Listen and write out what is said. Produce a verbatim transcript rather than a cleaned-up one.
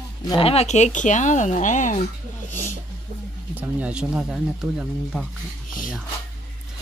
Đấy mà khía khía rồi nè. Trong nhà chúng ta cái này tôi cho nó bọc.